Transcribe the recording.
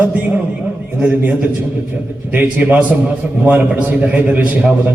ങ്ങളും എന്നത് നിയന്ത്രിച്ചു കൊണ്ടിരിക്കുക. പ്രത്യേകിച്ച് ഈ മാസം ബഹുമാനപ്പെട്ട സയ്യിദ് ഹൈദർ ശിഹാബ്.